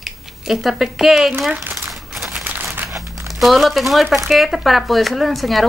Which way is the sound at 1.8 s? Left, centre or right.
Centre.